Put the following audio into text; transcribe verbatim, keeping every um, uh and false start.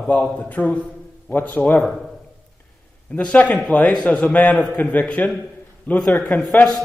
About the truth whatsoever. In the second place, as a man of conviction, Luther confessed.